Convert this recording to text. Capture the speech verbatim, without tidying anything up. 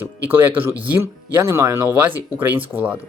І коли я кажу "їм", я не маю на увазі українську владу.